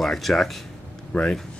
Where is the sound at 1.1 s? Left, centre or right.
Left.